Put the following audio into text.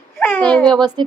ते व्यवस्थित.